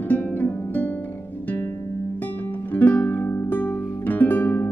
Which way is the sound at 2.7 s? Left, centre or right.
Left.